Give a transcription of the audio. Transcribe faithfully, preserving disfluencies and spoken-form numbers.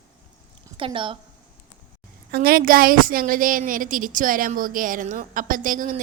കണ്ടോ? അങ്ങനെ ഗൈസ്, ഞങ്ങളിതേ നേരെ തിരിച്ചു വരാൻ പോവുകയായിരുന്നു. അപ്പോഴത്തേക്കും.